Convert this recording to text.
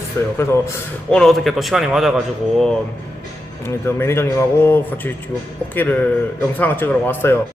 했어요. 그래서 오늘 어떻게 또 시간이 맞아가지고 또 매니저님하고 같이 지금 뽑기를 영상을 찍으러 왔어요.